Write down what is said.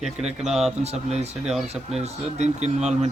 ఎక్కడెక్కడ అతను సప్లై చేశాడు, ఎవరికి సప్లై చేశాడు, దీనికి ఇన్వాల్వ్మెంట్.